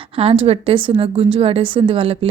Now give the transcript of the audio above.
Hands పెట్టేస్తున్నారు, గుంజి పడేస్తుంది వాళ్ళ.